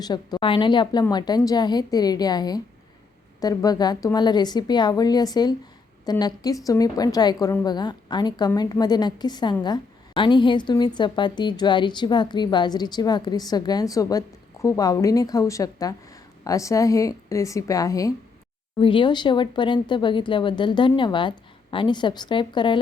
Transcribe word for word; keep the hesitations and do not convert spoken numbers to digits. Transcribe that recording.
शकतो. फायनली आपलं मटण जे आहे ते रेडी आहे. तर बघा, तुम्हाला रेसिपी आवडली असेल तर नक्कीच तुम्ही पण ट्राय करून बघा आणि कमेंटमध्ये नक्कीच सांगा. आणि हे तुम्ही चपाती, ज्वारीची भाकरी, बाजरीची भाकरी सगळ्यांसोबत खूप आवडीने खाऊ शकता, असा हे रेसिपी आहे. व्हिडिओ शेवटपर्यंत बघितल्याबद्दल धन्यवाद आणि सबस्क्राईब करायला.